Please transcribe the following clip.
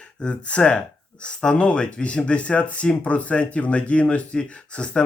Це становить 87% надійності систем.